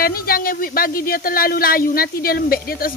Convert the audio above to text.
Ni jange bagi dio terlalu layu, nati dio lembek, dio tok.